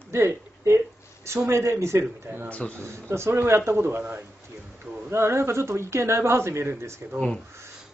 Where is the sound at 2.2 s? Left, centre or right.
Right.